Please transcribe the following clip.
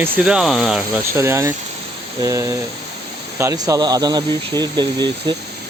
Mesire alanı arkadaşlar. Yani Karaisalı Adana Büyükşehir Belediyesi.